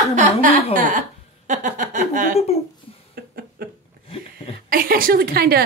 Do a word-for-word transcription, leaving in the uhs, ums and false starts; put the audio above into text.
You're my only hope. Boop, boop, boop, boop. I actually kind of.